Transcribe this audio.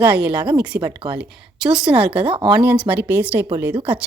అయ్యేలాగా మిక్సీ పట్టుకోవాలి. చూస్తున్నారు కదా, ఆనియన్స్ మరి పేస్ట్ అయిపోలేదు.